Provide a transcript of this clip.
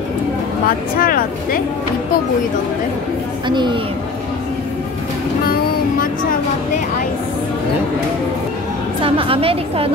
마차 라떼? 이뻐 보이던데. 아니, 마오 matcha latte ice. Sama 아메리카노.